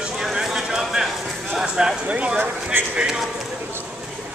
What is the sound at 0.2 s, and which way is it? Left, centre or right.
Clip-clop, centre.